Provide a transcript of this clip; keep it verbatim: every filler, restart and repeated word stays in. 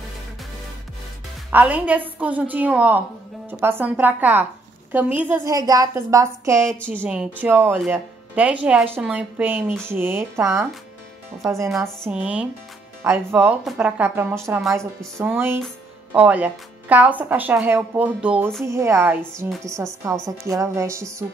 Além desses conjuntinhos, ó, deixa eu passando pra cá. Camisas regatas basquete, gente, olha, dez reais tamanho P M G, tá? Vou fazendo assim. Aí volta pra cá pra mostrar mais opções. Olha, calça cacharel por doze reais. Gente, essas calças aqui, ela veste super.